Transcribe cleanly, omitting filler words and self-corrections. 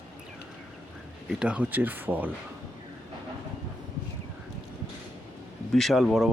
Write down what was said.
এটা হচ্ছে এর ফল, বিশাল বড়।